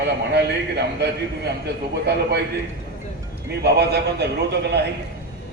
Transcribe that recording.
मला म्हणाले की रामदासजी, तुम्ही आमच्या सोबत आलं पाहिजे. मी बाबासाहेबांचा विरोधक नाही.